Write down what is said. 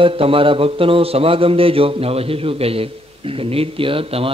તમારા ભક્તનો સમાગમ દેજો. પછી શું કહે છે કે નિત્ય તમારા